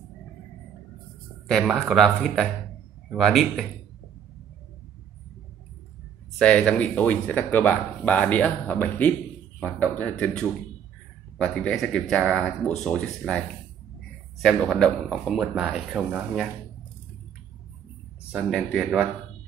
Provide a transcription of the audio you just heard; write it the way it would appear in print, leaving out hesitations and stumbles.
Tem mã graphic đây, Vadit đây. Xe trang bị cấu hình rất là cơ bản, 3 đĩa và 7 lít, hoạt động rất là trơn tru. Và thì lẽ sẽ kiểm tra bộ số chiếc xe này, xem độ hoạt động của nó có mượt mà hay không đó nhé. Sơn đen tuyền luôn.